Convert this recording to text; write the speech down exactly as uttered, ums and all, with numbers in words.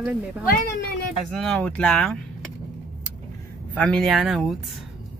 Wait a minute. Guys, nou nan wout la. Family a nan wout.